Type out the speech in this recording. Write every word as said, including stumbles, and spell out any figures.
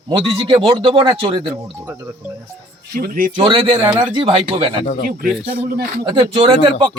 মোদিজিকে vote দেবো না চোরেদের vote দেবো? চোরেদের এনার্জি ভাইপো ব্যানার্জি। কেউ গ্রেফতার হলো না এখনো? আচ্ছা, চোরেদের পক্ষে।